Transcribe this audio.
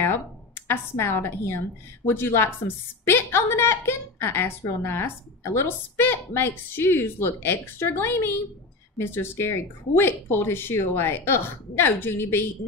I smiled at him. Would you like some spit on the napkin? I asked real nice. A little spit makes shoes look extra gleamy. Mr. Scary quick pulled his shoe away. Ugh, no, Junie B.